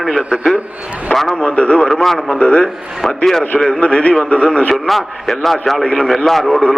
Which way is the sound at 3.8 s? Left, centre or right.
Left.